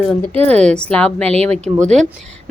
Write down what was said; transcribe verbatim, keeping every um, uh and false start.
வந்துட்டு ஸ்லாப் மேலேயே வைக்கும்போது.